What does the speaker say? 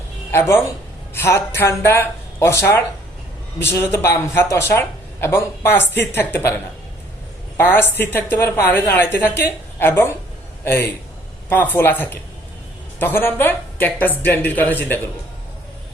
এবং হাত ঠান্ডা অসাড়, বিশেষত বাম হাত অসাড়, এবং পা স্থির থাকতে পারে না, পা স্থির থাকতে পারে, পা দাঁড়াইতে থাকে এবং এই পা ফোলা থাকে, তখন আমরা ক্যাকটাস ড্যান্ডির কথা চিন্তা করব।